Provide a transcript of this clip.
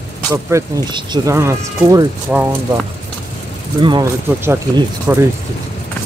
Do 15 će danas kurit, pa onda bi mogli to čak i iskoristiti.